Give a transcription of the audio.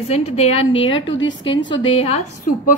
They are near to the skin, so they are super.